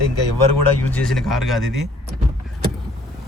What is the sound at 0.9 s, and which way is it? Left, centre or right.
Speech, centre.